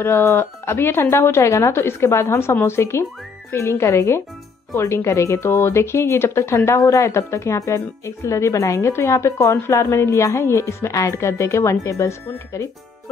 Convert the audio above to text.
और अभी ये ठंडा हो जाएगा ना, तो इसके बाद हम समोसे की फिलिंग करेंगे, फोल्डिंग करेंगे। तो देखिए ये जब तक ठंडा हो रहा है तब तक यहाँ पे हम एक स्लरी बनाएंगे। तो यहाँ पे कॉर्नफ्लावर मैंने लिया है, ये इसमें ऐड कर देंगे 1 टेबल स्पून के करीब।